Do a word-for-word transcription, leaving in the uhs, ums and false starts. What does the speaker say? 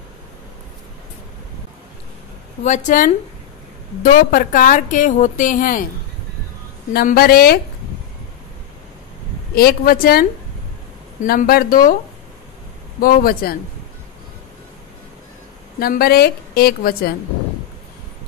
वचन दो प्रकार के होते हैं। नंबर एक एक वचन, नंबर दो बहुवचन। नंबर एक एक वचन।